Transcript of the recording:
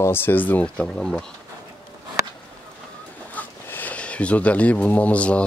An sezdi muhtemelen bak. Biz o deliği bulmamız lazım.